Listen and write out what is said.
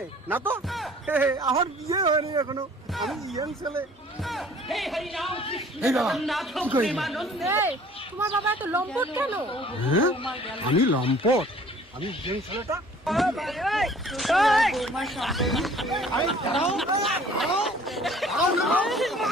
না তো, আমার বিয়ে হয়নি এখনো, আমি ইয়াং ছেলে। এই বাবা, কি করি? এই, তোমার বাবা এত লম্পট কেন? হ্যাঁ? আমি লম্পট? আমি ইয়াং ছেলেটা। শ্বশুর আর বৌমার সম্পর্ক।